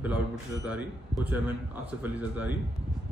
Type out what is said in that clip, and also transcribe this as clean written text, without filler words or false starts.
Bilawal Bhutto Zardari, co-chairman Asif Ali Zardari.